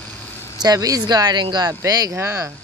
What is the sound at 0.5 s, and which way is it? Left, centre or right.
A woman's voice, right.